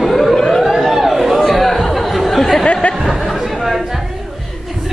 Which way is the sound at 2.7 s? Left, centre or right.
Left.